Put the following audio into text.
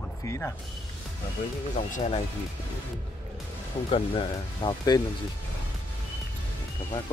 Phí nào. Và với những cái dòng xe này thì cũng không cần vào tên làm gì. Các bác.